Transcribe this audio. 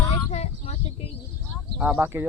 માથે ચડી. હા, બાકી.